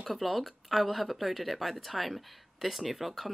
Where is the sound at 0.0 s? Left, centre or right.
Centre.